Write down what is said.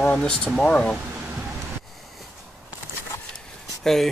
More on this tomorrow. Hey,